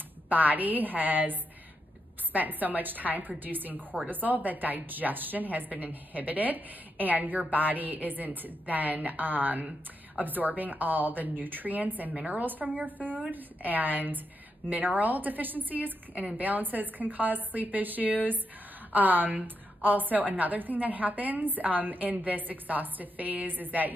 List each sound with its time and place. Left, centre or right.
0.3 s a woman's voice: right